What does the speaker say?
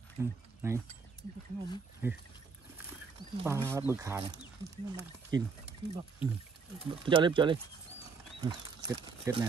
ไหน ขนม ปลาบึกขาเนี่ย กิน เจาะเลย เจาะเลย เช็ด เช็ดนะ